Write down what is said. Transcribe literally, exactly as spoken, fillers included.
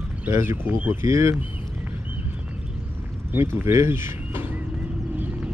Pés de coco aqui, muito verde.